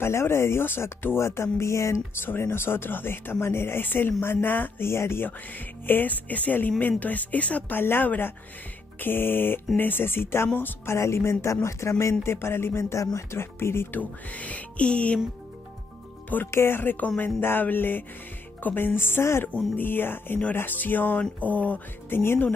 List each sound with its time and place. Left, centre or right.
0.0 s speech: left
2.2 s speech: left
5.9 s speech: left
7.8 s speech: left
13.9 s speech: left
16.4 s speech: left
22.1 s speech: left